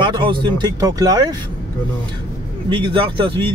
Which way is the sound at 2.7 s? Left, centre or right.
Centre.